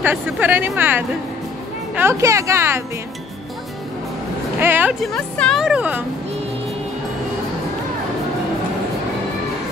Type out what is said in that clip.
Tá super animado. É o que, Gabi? É o dinossauro.